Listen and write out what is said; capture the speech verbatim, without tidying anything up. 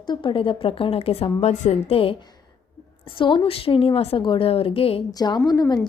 ದತ್ತು ಪಡೆದ ಪ್ರಕರಣಕ್ಕೆ ಸಂಬಂಧಿಸಿದಂತೆ ಸೋನು ಶ್ರೀನಿವಾಸ ಗೌಡ ಅವರಿಗೆ ಜಾಮೀನು ಮಂಜೂರು.